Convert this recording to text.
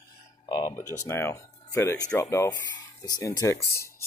But just now, FedEx dropped off this Intex